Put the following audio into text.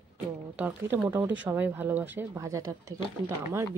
তো তরকারিটা মোটামুটি সবাই ভালোবাসে ভাজাটার থেকেও, কিন্তু আমার।